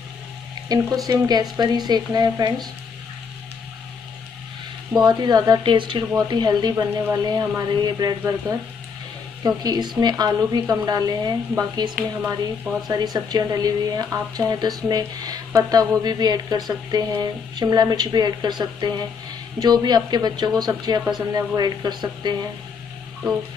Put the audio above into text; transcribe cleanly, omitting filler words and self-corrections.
इनको SIM gas पर ही सेकना है फ्रेंड्स। बहुत ही ज़्यादा टेस्टी और बहुत ही हेल्दी बनने वाले हैं हमारे ये ब्रेड बर्गर, क्योंकि इसमें आलू भी कम डाले हैं, बाकी इसमें हमारी बहुत सारी सब्जियां डली हुई हैं। आप चाहें तो इसमें पत्ता गोभी भी ऐड कर सकते हैं, शिमला मिर्च भी ऐड कर सकते हैं, जो भी आपके बच्चों को सब्जियां पसंद है वो ऐड कर सकते हैं। तो।